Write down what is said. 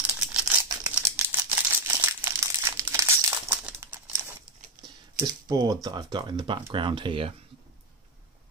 This board that I've got in the background here.